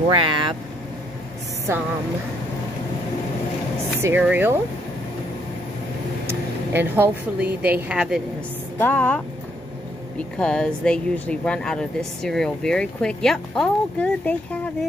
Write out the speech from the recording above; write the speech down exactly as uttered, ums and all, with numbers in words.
Grab some cereal, and hopefully they have it in stock because they usually run out of this cereal very quick. Yep. Oh, good. They have it.